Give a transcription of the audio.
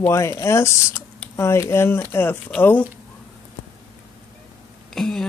And.